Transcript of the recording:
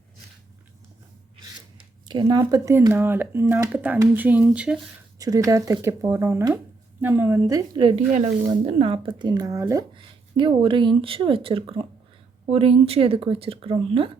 Okay, 44, 45 inch churidar தைக்க போகிறோன்னா நம்ம வந்து ரெடி அளவு வந்து 44, இங்கே 1 இன்ச்சு வச்சுருக்குறோம். 1 இன்ச்சு எதுக்கு வச்சுருக்குறோம்னா